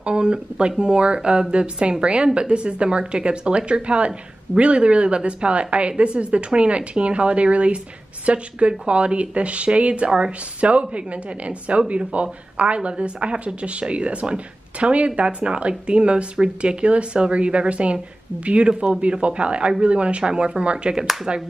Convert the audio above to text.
Own like more of the same brand, but this is the Marc Jacobs Electric palette. Really, really love this palette. This is the 2019 holiday release. Such good quality. The shades are so pigmented and so beautiful. I love this. I have to just show you this one. Tell me that's not like the most ridiculous silver you've ever seen. Beautiful, beautiful palette. I really want to try more from Marc Jacobs because I